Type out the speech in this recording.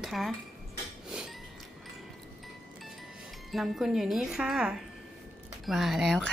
คะ นำคุณอยู่นี่ค่ะ ว่าแล้วค่ะ